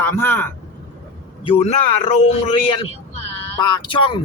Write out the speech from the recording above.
35 อยู่หน้าโรงเรียน ปากช่อง